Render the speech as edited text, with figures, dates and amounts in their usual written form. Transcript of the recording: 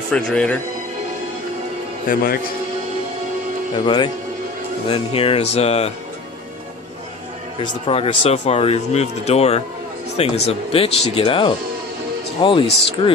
Refrigerator. Hey, Mike. Hey, buddy. And then here's the progress so far. We've removed the door. This thing is a bitch to get out. It's all these screws.